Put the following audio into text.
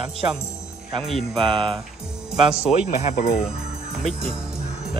800, 8.000 và vang số X12 Pro mic đi.